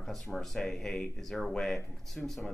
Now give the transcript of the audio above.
Customers say, hey, is there a way I can consume some of